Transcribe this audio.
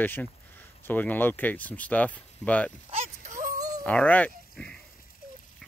Fishing so we can locate some stuff. But it's cold. All right.